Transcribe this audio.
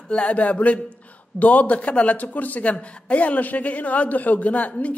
La abaabulay. Dooda ka dhalatay kursigan ayaa la sheegay inuu aada u xooganaa.